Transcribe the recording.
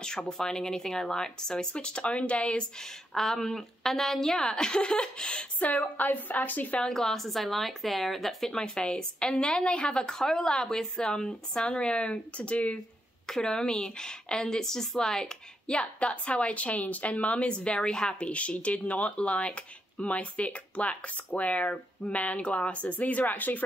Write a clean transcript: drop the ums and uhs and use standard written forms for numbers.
Trouble finding anything I liked, so I switched to Owndays. And then, yeah, so I've actually found glasses I like there that fit my face. And then they have a collab with Sanrio to do Kuromi, and it's just like, yeah, that's how I changed. And Mum is very happy. She did not like my thick black square man glasses. These are actually from